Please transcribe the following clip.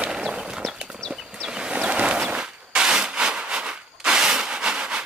(no speech)